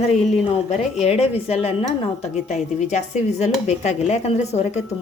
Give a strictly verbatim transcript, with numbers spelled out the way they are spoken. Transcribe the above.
ಅಂದರೆ ಇಲ್ಲಿ ನಾವು ಬರೀ ಎರಡೇ ವಿಸಲನ್ನು ನಾವು ತೆಗಿತಾ ಇದ್ದೀವಿ, ಜಾಸ್ತಿ ವಿಸಲು ಬೇಕಾಗಿಲ್ಲ. ಯಾಕಂದರೆ ಸೋರೆಕಾಯಿ ತುಂಬ.